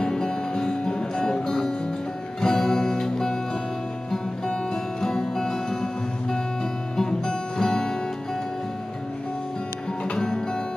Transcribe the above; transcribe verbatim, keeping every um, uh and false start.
(no speech)